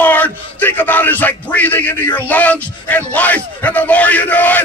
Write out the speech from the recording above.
Think about it as like breathing into your lungs and life, and the more you do it,